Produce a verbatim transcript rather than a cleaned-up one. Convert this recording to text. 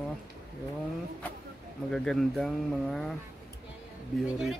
Yung magagandang mga view rito.